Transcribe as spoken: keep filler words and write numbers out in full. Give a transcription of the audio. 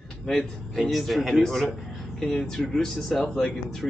Mate, can you Thanks to Henry introduce Unuk. Can you introduce yourself like in three?